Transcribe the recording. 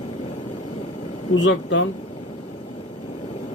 Uzaktan.